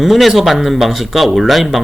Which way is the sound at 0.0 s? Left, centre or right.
Centre.